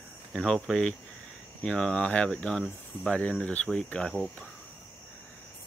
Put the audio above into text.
And hopefully, you know, I'll have it done by the end of this week, I hope.